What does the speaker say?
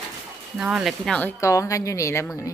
นอนแหละพี่น้องเอ้ย กองกันอยู่นี่แหละมื้อนี้